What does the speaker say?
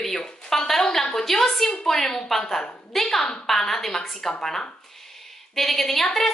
Pantalón blanco. Llevo sin ponerme un pantalón de campana, de maxi campana, desde que tenía 13